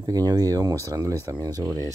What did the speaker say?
Pequeño video mostrándoles también sobre